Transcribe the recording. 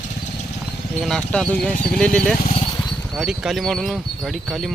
ಈಗ ನಾಷ್ಟ ಅದು ಏನು ಸಿಗಲಿಲ್ಲ ಇಲ್ಲಿ. ಗಾಡಿ ಖಾಲಿ ಮಾಡೋನು, ಗಾಡಿ ಖಾಲಿ.